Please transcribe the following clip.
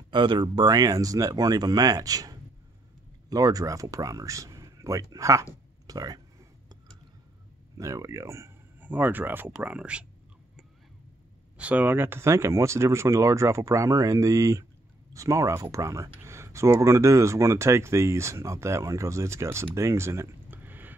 Other brands that weren't even match large rifle primers. Wait, ha, sorry. There we go. Large rifle primers. So I got to thinking, what's the difference between the large rifle primer and the small rifle primer? So what we're going to do is we're going to take these, not that one because it's got some dings in it.